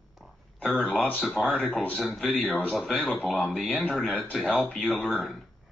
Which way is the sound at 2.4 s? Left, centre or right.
Centre.